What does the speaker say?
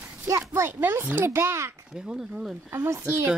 Yeah, wait, let me see the back. Wait, hold on, hold on. I want to see.